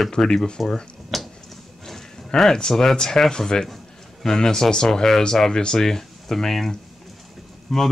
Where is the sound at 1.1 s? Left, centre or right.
Centre.